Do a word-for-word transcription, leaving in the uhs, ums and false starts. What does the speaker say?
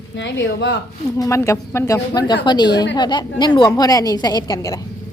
นายเบลบ่ มันกับมันกับมันกับพอดีเท่านั้นยังรวมพอได้นี่ใส่เอ็ดกันก็ได้